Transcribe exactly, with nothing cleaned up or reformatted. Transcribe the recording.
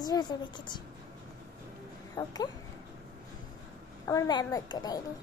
রেখেছি। ওকে, আমার ma'am okay দেয়নি।